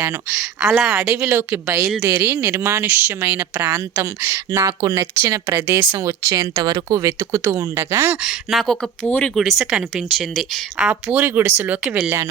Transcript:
అలా అడవిలోకి బయలుదేరి నిర్మానుష్యమైన ప్రాంతం, నాకు నచ్చిన ప్రదేశం వచ్చేంత వరకు వెతుకుతూ ఉండగా నాకు ఒక పూరి గుడిసె కనిపించింది. ఆ పూరి గుడిసెలోకి వెళ్ళాను.